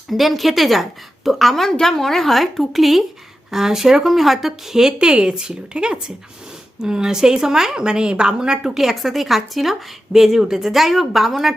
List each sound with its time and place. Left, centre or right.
0.1 s a woman's voice: centre